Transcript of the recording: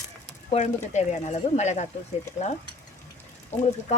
குழம்புக்கு தேவையான அளவு மிளகாத்தூள் சேர்த்துக்கலாம். உங்களுக்கு.